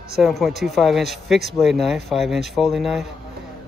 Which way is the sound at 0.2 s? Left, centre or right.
Centre.